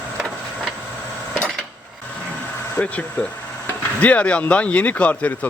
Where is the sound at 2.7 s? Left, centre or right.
Left.